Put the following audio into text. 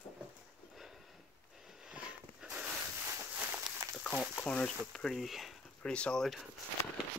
The corners look pretty solid.